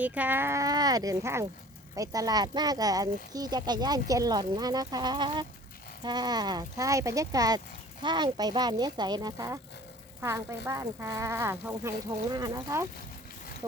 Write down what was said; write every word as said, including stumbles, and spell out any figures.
ดีค่ะ เดินทางไปตลาดมากอันขี่จักรยานเจนหล่อนมานะคะ ค่ะใช่บรรยากาศทางไปบ้านเนี้ยใสนะคะ ทางไปบ้านค่ะทงไฮทงหน้านะคะ